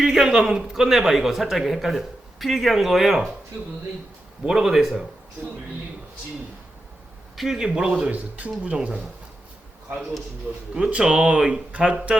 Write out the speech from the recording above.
필기한 거 한번 꺼내봐. 이거 살짝 헷갈려. 필기한 거예요. To believe. 뭐라고 돼 있어요? To believe. 진. 필기 뭐라고 적어 있어요? to 부정사가. 가주어 진주어. 그렇죠. 가짜.